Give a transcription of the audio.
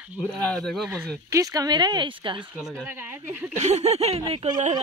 पूरा देखो बस। किसका, मेरा या इसका? इसका लगा। देखो जरा।